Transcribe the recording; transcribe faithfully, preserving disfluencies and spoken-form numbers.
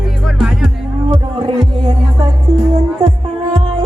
โรงเรียนก็เจียนจะสาย